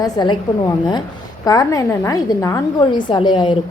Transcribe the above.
Select பண்ணுவாங்க. காரணம் என்னென்னா இது 4 வழி சாலையாக இருக்கும்.